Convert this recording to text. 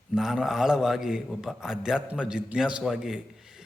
ನಾನು ಆಳವಾಗಿ ಒಬ್ಬ ಆಧ್ಯಾತ್ಮ ಜಿಜ್ಞಾಸುವಾಗಿ.